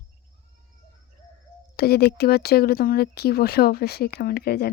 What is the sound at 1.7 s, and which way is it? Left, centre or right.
Speech, left.